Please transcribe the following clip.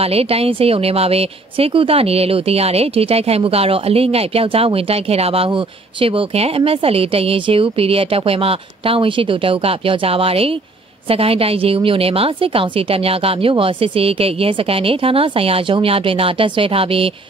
လည်းတိုင်းရင်းဆေးရုံထဲမှာပဲဆေးကုသနေတယ်လို့သိရတယ်။ဒီတိုက်ခိုက်မှုကတော့အလိငိုက်ပျောက်ကြားဝင်တိုက်ခဲ့တာပါဟုရွှေဘိုခရိုင်အမှတ်14တပ်ရင်းရေဦး PDF တပ်ဖွဲ့မှတာဝန်ရှိသူတအုပ်ကပြောကြားပါတယ်။စကိုင်းတိုင်းရေဦးမြို့နယ်မှာစစ်ကောင်စီတပ်များကမြို့ပေါ်စစ်စေးဂိတ်ရဲစခန်းနဲ့ဌာနဆိုင်ရာရုံးများတွင်သာတပ်စွဲထားပြီး